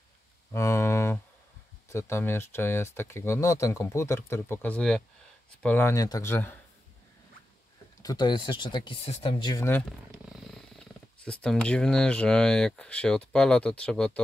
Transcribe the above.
O, co tam jeszcze jest takiego? No ten komputer, który pokazuje spalanie, także tutaj jest jeszcze taki system dziwny. System dziwny, że jak się odpala, to trzeba to.